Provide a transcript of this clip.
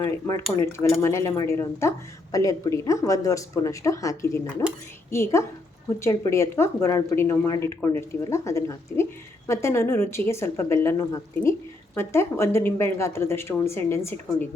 ಮಾಡ್ಕೊಂಡಿರ್ತೀವಲ್ಲ ಮನೆಯಲ್ಲೇ ಮಾಡಿರೋಂಥ ಪಲ್ಯದ ಪುಡಿನ 1.5 ಸ್ಪೂನಷ್ಟು ಹಾಕಿದ್ದೀನಿ ನಾನು. ಈಗ ಹುಚ್ಚೆಳ್ಳು ಪುಡಿ ಅಥವಾ ಗೊರಳು ಪುಡಿ ನಾವು ಮಾಡಿಟ್ಕೊಂಡಿರ್ತೀವಲ್ಲ ಅದನ್ನು ಹಾಕ್ತೀವಿ. ಮತ್ತು ನಾನು ರುಚಿಗೆ ಸ್ವಲ್ಪ ಬೆಲ್ಲನೂ ಹಾಕ್ತೀನಿ. ಮತ್ತು ಒಂದು ನಿಂಬೆಹಣ್ಣು ಗಾತ್ರದಷ್ಟು ಹುಣಸೆಹಣ್ಣು ನೆನೆಸಿಟ್ಕೊಂಡಿದ್ವಿ.